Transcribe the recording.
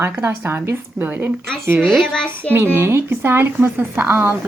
Arkadaşlar, biz böyle küçük Açmaya başladım. Mini güzellik masası aldık.